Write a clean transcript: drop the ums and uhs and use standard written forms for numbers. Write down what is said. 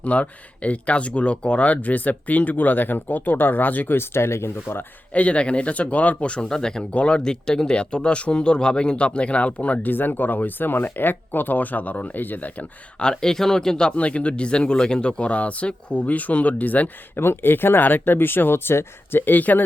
আপনার এই কাজগুলো করা। ড্রেসের প্রিন্টগুলো দেখেন কতটা রাজকীয় স্টাইলে কিন্তু করা। এই যে দেখেন, এটা হচ্ছে গলার পোর্শনটা। দেখেন গলার দিকটা কিন্তু এতটা সুন্দরভাবে কিন্তু আপনার এখানে আলপনার ডিজাইন করা হয়েছে, মানে এক কথা অসাধারণ। এই যে দেখেন, আর এখানেও কিন্তু আপনার কিন্তু ডিজাইনগুলো কিন্তু করা আছে, খুবই সুন্দর ডিজাইন। এবং এখানে আরেকটা বিষয় হচ্ছে যে এইখানে